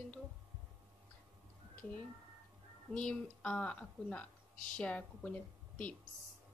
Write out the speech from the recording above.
Tu. Okay. Ni aku nak share aku punya tips.